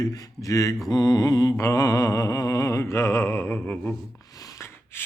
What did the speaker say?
যে ঘুম ভাঙাও।